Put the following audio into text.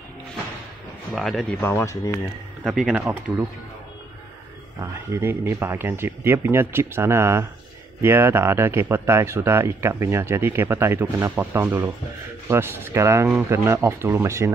Sebab ada di bawah sini ya. Tapi kena off dulu. Ini bahagian chip. Dia punya chip sana, dia tak ada cable tie, sudah ikat punya. Jadi cable tie itu kena potong dulu. First sekarang kena off dulu mesin.